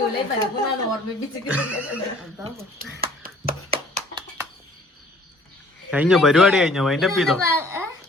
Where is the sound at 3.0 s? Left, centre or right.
Right.